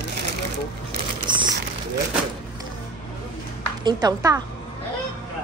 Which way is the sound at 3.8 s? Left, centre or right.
Centre.